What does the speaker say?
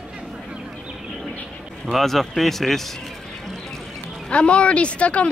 Lots of pieces. I'm already stuck on